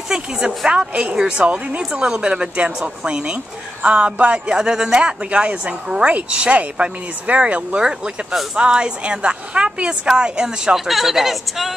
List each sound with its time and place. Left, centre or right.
0.1 s a woman's voice: centre
1.8 s a woman's voice: centre
4.6 s a woman's voice: centre